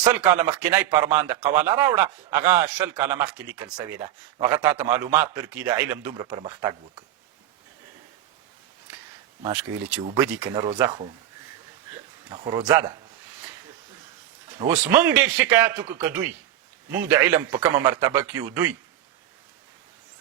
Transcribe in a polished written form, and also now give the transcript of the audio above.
100 کاله مخکینی فرمان د قواله راوړه، هغه 20 کاله مخکې لیکل شوې ده، نو هغه تا ته معلومات درکړي، د علم دومره پرمختګ وکړي. ماشکې ویلي چې اوبه دي که نه روزه، خو روزه ده. نو اوس مونږ ډېر شکایت وکړو که دوی؟ مونږ د علم په کومه مرتبه کې یو، دوی؟